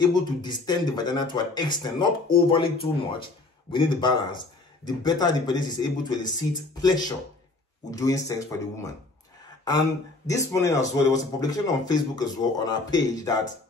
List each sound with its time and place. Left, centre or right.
0.0 s speech: centre